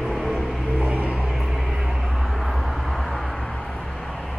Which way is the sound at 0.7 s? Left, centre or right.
Right.